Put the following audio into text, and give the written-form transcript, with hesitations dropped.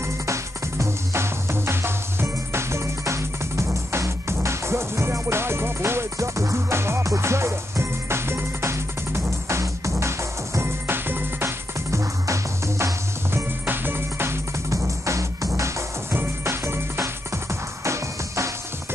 Touching down with a hype up, boy, jumping you like a hot potato.